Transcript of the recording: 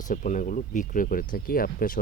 মাছের পোনাগুলো বিক্রয় করে থাকি। আপনি।